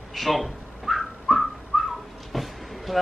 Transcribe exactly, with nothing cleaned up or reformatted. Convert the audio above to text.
Som.